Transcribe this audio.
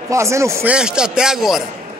Fazendo festa até agora.